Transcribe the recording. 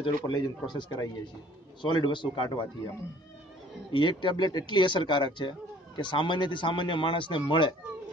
ઉપર લઈ જઈને પ્રોસેસ કરાવીએ છીએ સોલિડ વસ્તુ કાઢવાથી એમ. એ એક ટેબ્લેટ એટલી અસરકારક છે કે સામાન્યથી સામાન્ય માણસને મળે.